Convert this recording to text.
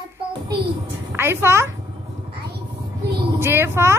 I for? J for?